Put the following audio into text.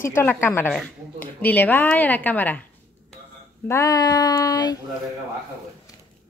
A la cámara, a ver. Dile bye a la cámara. Bye. Pura verga baja, güey.